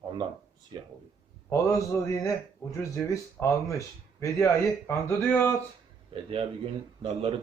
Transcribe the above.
Ondan siyah oluyor. Horozlu yine ucuz ceviz almış. Bedia'yı kandırıyor. Bedia bir gün dalları.